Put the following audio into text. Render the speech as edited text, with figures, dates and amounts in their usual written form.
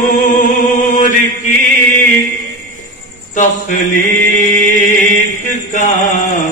नूर की तख्लीक का।